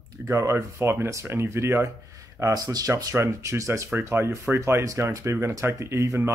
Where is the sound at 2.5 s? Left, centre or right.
Right.